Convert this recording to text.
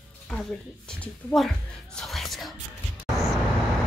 Are ready to do the water. So let's go.